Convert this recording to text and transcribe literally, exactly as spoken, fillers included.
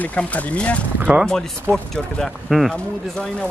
کم قدیمیه. خب. مال سپورت جور کرده. همو design.